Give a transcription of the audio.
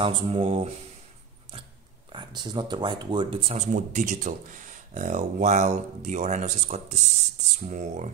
Sounds more, this is not the right word, but it sounds more digital, while the Ouranos has got this more